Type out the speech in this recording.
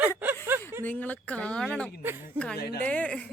നിങ്ങൾ കാണണം, കണ്ടേ.